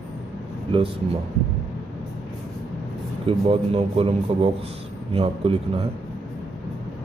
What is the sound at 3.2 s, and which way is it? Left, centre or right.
Speech, right.